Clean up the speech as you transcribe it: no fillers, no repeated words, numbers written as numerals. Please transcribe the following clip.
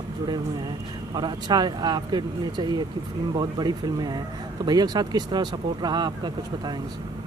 जुड़े हुए हैं और अच्छा आपके नीचे ये कि फिल्म बहुत बड़ी फिल्में हैं, तो भैया के साथ किस तरह सपोर्ट रहा आपका, कुछ बताएंगे?